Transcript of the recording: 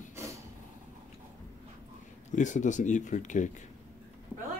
Lisa doesn't eat fruitcake. Really?